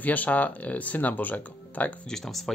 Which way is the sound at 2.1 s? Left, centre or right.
Centre.